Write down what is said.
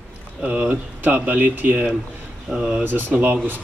Ta balet je zasnoval.